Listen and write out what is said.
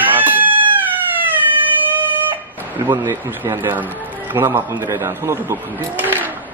많았어요. 일본 음식에 대한 동남아 분들에 대한 선호도 높은데.